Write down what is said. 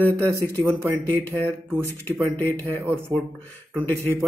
रहता है, 61.8 है, 260.8 है और 423.